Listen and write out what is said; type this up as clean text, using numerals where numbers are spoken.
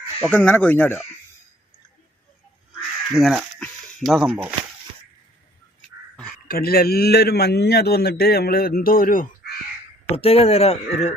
ഒക്കെ ഇങ്ങനെ കൊഴിഞ്ഞാടുക. ഇതിങ്ങനെ എന്താ സംഭവം കണ്ടില്ല? എല്ലാവരും മഞ്ഞ അത് വന്നിട്ട് നമ്മൾ എന്തോ ഒരു പ്രത്യേക തരം ഒരു.